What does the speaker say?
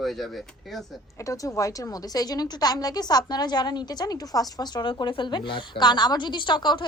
হয়ে যাবে, ঠিক আছে? এটা হচ্ছে হোয়াইটের মধ্যে, সেই জন্য একটু টাইম লাগে। সো আপনারা যারা নিতে চান, একটু fast fast order করে ফেলবেন, Black colour। কারণ আবার যদি স্টক আউট হয়ে